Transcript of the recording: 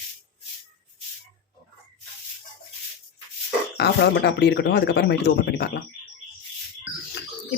Half an hour மட்டும் அப்படி இருக்கட்டும். அதுக்கப்புறம் எடுத்து ஓப்பன் பண்ணி பார்க்கலாம்.